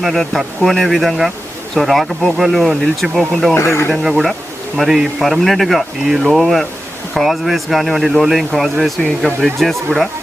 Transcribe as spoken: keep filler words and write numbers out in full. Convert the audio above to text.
మరి తట్టుకునే విధంగా, సో రాకపోకలు నిలిచిపోకుండా ఉండే విధంగా కూడా మరి పర్మనెంట్గా ఈ లో కాజ్వేస్ కానివ్వండి, లో లేయింగ్ కాజ్వేస్, ఇంకా బ్రిడ్జెస్ కూడా.